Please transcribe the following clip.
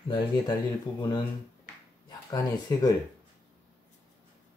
날개 달릴 부분은 약간의 색을.